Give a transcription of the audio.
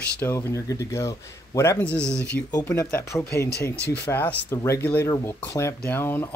Stove and you're good to go. What happens is if you open up that propane tank too fast, the regulator will clamp down.